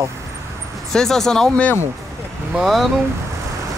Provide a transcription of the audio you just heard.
Sensacional mesmo. Mano.